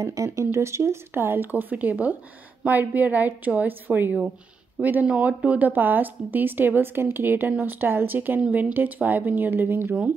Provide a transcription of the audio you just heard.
An industrial style coffee table might be a right choice for you. With a nod to the past, these tables can create a nostalgic and vintage vibe in your living room.